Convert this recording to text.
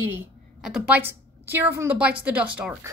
At the Bites, Kira from the Bites the Dust arc.